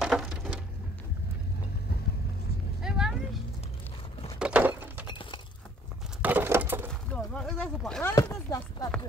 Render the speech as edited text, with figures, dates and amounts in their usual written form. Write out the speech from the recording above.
دست.